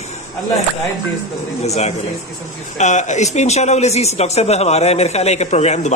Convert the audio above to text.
अल्लाह हिदायत दे इस बंदे को, इस किस्म की। इस पे इंशाअल्लाह अज़ीज़ डॉक्टर साहब हमारा मेरे ख्याल है एक प्रोग्राम।